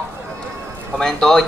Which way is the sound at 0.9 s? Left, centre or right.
Centre.